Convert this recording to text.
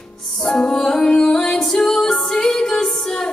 So I'm going to seek a